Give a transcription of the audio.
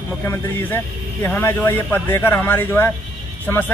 मुख्यमंत्री जी से कि हमें जो है ये पद देकर हमारी जो है समस्या।